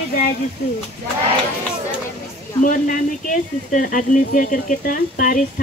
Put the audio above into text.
जय जीसु। मोर नाम है के सिस्टर अग्नेसिया केरकेटा, पारिस।